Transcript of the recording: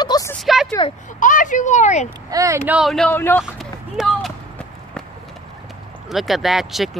Go subscribe to her, Audrey Warren. Hey, no, no, no, no. Look at that chicken.